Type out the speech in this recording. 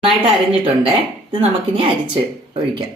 നന്നായിട്ട് അരിഞ്ഞിട്ടുണ്ട്. ഇത് നമുക്കിനി അരിച്ച് ഒഴിക്കാം.